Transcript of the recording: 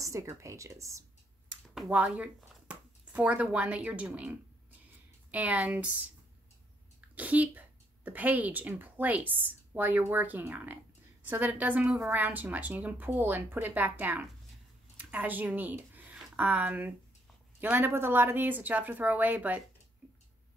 Sticker pages while you're for the one that you're doing, and keep the page in place while you're working on it so that it doesn't move around too much and you can pull and put it back down as you need. You'll end up with a lot of these that you'll have to throw away, but